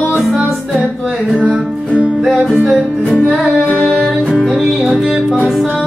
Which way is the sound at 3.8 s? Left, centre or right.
Centre.